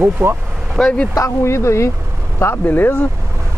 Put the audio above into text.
GoPro, para evitar ruído aí, tá? Beleza?